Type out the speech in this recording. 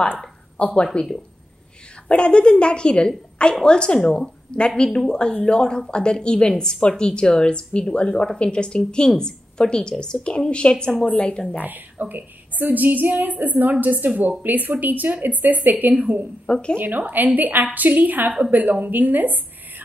Part of what we do. But other than that, Hiral, I also know that we do a lot of other events for teachers. We do a lot of interesting things for teachers. So can you shed some more light on that? Okay. So GJIS is not just a workplace for teacher, it's their second home. Okay. You know, and they actually have a belongingness.